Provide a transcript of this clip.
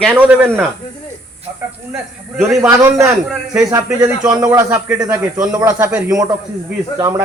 কেন দেবেন না? যদি বাঁধন দেন, সেই সাপটি যদি চন্দ্রবড়া সাপ কেটে থাকে, চন্দ্রবড়া সাপের হিমোটক্সিস বিষ চামড়া।